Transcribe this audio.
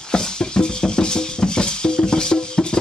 (no speech)